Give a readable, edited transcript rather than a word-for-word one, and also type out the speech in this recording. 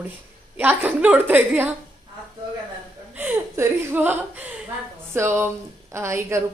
ನೋಡಿ, ಯಾಕೆ ಹಂಗೆ ನೋಡ್ತಾ ಇದೀಯಾ? ಸರಿ ಬಾ. ಸೊ ಈಗ.